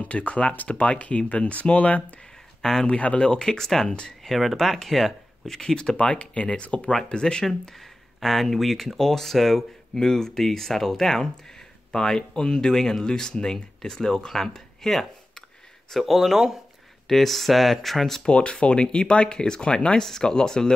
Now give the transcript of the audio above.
To collapse the bike even smaller, and we have a little kickstand here at the back here, which keeps the bike in its upright position. And we can also move the saddle down by undoing and loosening this little clamp here. So all in all, this Transport folding e-bike is quite nice. It's got lots of little